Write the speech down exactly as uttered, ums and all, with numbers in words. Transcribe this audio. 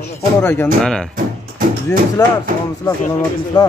Qolar ekan. Mana. Tuzukmisizlar, sog'misizlar, salomatmisizlar?